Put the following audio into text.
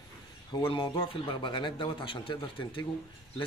هو الموضوع في البغبغانات دوت عشان تقدر تنتجه.